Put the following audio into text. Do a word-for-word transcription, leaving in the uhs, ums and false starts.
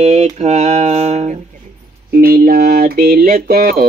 देखा, मिला दिल को।